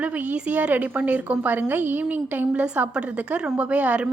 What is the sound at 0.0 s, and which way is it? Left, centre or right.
A woman's voice, centre.